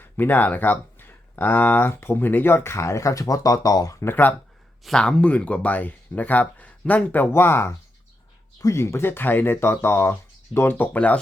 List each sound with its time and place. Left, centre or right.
0.0 s speech: left
4.0 s speech: left
4.8 s speech: centre
5.0 s speech: centre; by 10.8 s left
10.9 s speech: centre